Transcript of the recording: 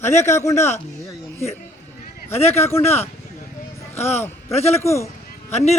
అదే కాకుండా ప్రజలకు అన్ని.